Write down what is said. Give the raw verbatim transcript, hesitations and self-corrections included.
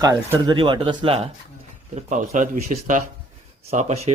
काळसर जरी वाटत असला तर पावसाळ्यात विशेषतः साप असे.